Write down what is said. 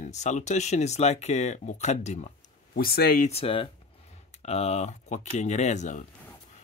Salutation is like a mukaddima. We say it kwa Kiingereza.